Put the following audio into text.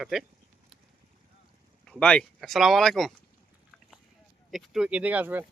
সাথে। ভাই আসসালামু আলাইকুম, একটু এদিকে আসবেন।